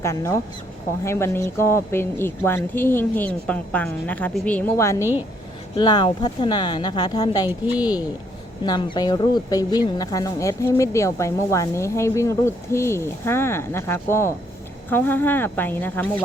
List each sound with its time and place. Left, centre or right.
0.0 s a woman's voice: centre
8.6 s a woman's voice: centre